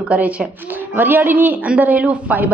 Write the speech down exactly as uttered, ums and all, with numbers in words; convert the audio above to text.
કરે છે. વરિયાળીની અંદર રહેલું ફાઇબર.